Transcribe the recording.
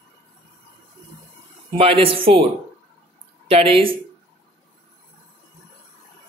minus 4, that is